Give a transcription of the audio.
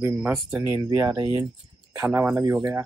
अभी मस्त नींद भी आ रही है, खाना वाना भी हो गया।